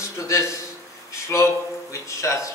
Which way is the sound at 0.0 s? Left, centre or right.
Left.